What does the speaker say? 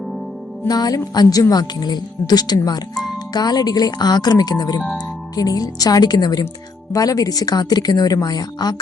4ഉം 5ഉം വാക്യങ്ങളിൽ ദുഷ്ടന്മാർ കാലടികളെ ആക്രമിക്കുന്നവരും കെണിയിൽ ചാടിക്കുന്നവരും വല വിരിച്ച് കാത്തിരിക്കുന്നവരുമായ ആ